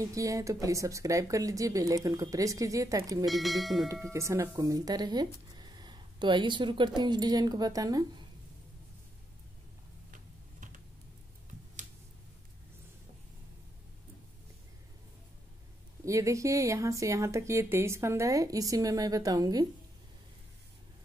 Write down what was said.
किए हैं तो प्लीज़ सब्सक्राइब कर लीजिए, बेल आइकन को प्रेस कीजिए ताकि मेरी वीडियो को नोटिफिकेशन आपको मिलता रहे। तो आइए शुरू करती हूँ इस डिजाइन को बताना। ये देखिए, यहाँ से यहाँ तक ये 23 फंदा है, इसी में मैं बताऊंगी।